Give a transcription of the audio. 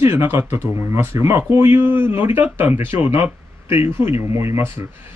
じゃなかったと思いますよ。まあ、こういうノリだったんでしょうなっていうふうに思います。